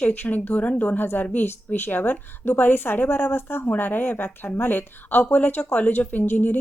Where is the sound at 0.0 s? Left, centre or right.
Left.